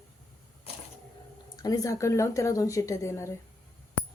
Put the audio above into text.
आणि झाकण लावून त्याला 2 शिट्ट्या देणार आहे.